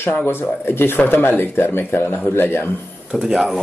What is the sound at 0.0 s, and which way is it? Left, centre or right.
A man's voice, left.